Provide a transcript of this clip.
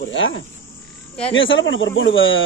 போறியா? நீ செலவு பண்ண போற போனு.